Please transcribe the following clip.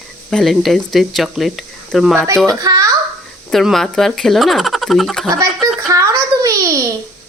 Valentine's day chocolate. তোর মা তো আর খেলো না, তুই খা। বাবা, একটু খাও না তুমি।